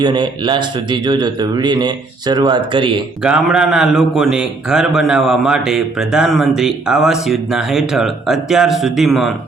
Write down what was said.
વિડીયોને લાસ્ટ સુધી જોજો. તો વિડીયોને શરૂઆત કરીએ. ગામડાના લોકોને ઘર બનાવવા માટે પ્રધાનમંત્રી આવાસ યોજના હેઠળ અત્યાર સુધીમાં